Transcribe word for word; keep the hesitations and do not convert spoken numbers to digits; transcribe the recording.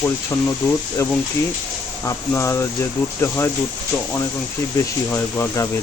পরিচ্ছন্ন দুধ এবং কি আপনার যে দুধটা হয়, দুধ তো অনেক অংশেই বেশি হয় গাভীর।